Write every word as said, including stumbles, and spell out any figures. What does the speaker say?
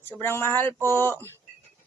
Sobrang mahal po.